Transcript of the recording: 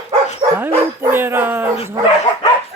아유, 뽀얘라, 우리 설아.